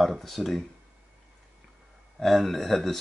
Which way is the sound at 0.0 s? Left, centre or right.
Centre.